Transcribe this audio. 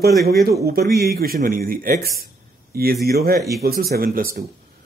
ऊपर देखोगे तो ऊपर भी यही इक्वेशन बनी हुई थी, x ये 0 है equals to 7 plus 2।